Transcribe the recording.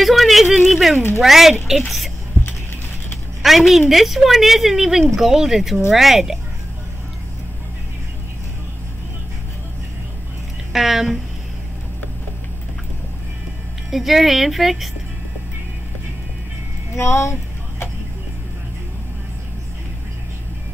This one isn't even red. This one isn't even gold, it's red. Is your hand fixed? No.